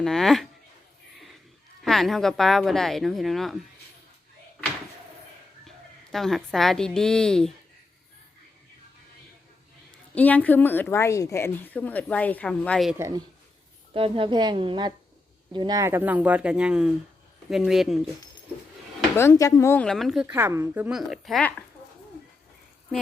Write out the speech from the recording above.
นะ ห่านเฮากับป้าบ่ได้เนาะพี่น้องเนาะ ต้องหักษาดีๆ อีหยังคือมืดไวแท้นี่คือมืดไวค่ำไวแท้นี่ ตอนเช้าแพงมา อยู่หน้ากับน้องบอสกันยัง เว้นเว้นๆอยู่ เบิ้งจักโมงแล้วมันคือค่ำคือมืดแท้